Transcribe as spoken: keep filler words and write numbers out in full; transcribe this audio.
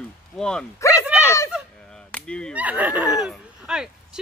One. Christmas! Yeah, I knew you were going to. All right.